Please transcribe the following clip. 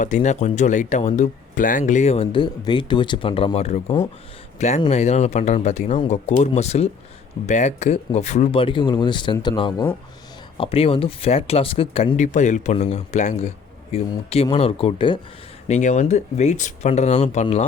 பார்த்தீங்கன்னா கொஞ்சம் லைட்டாக வந்து பிளாங்லேயே வந்து வெயிட் வச்சு பண்ணுற மாதிரி இருக்கும். பிளாங்க் நான் எதனால் பண்ணுறேன்னு பார்த்தீங்கன்னா உங்கள் core muscle, bag, உங்கள் ஃபுல் பாடிக்கு உங்களுக்கு வந்து ஸ்ட்ரென்தன் ஆகும். அப்படியே வந்து ஃபேட் லாஸ்க்கு கண்டிப்பாக ஹெல்ப் பண்ணுங்க பிளாங்கு. இது முக்கியமான ஒரு கோட்டு. நீங்கள் வந்து வெயிட்ஸ் பண்ணுறதுனாலும் பண்ணலாம்.